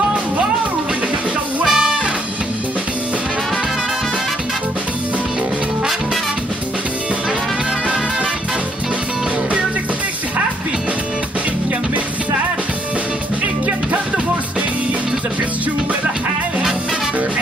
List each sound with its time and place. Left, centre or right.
1.6 s music: centre
13.7 s music: right